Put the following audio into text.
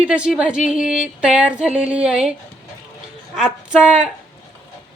तशी भाजी ही तयार झालेली आहे. आजचा.